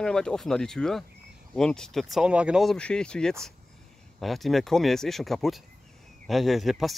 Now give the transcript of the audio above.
Weit offen da die Tür. Und der Zaun war genauso beschädigt wie jetzt. Da dachte ich mir, komm, hier ist eh schon kaputt. Ja, hier passt